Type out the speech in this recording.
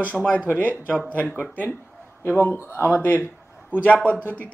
সময় ধরে জপ ধ্যান করতেন এবং আমাদের পূজা পদ্ধতিতে।